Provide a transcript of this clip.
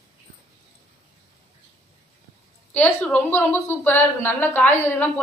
Taste ரொம்ப ரொம்ப சூப்பராக இருக்கு. நல்ல காய்கறிலாம்.